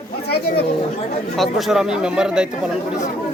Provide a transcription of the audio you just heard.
তো 5 বছর আমি মেম্বারের দায়িত্ব পালন করেছি।